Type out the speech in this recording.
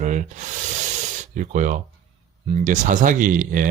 읽고요. 이제 사사기에.